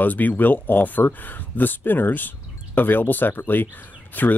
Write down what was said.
Buzby will offer the spinners available separately through